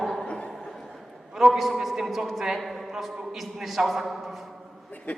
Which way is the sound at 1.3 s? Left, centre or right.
Centre.